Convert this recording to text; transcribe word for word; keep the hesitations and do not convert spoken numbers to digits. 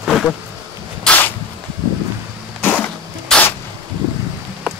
Pues.